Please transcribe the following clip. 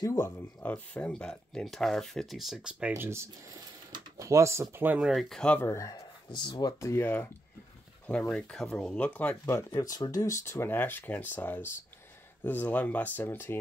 Two of them of Fembat, the entire 56 pages, plus the preliminary cover. This is what the preliminary cover will look like, but it's reduced to an ash can size. This is 11 by 17.